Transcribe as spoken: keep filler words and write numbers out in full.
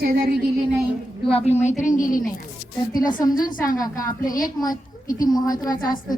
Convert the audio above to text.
शेजारी गेली नाही किंवा आपली मैत्रीण गेली नाही, तर तिला समजून सांगा का आपलं एक मत किती महत्त्वाचं असतं.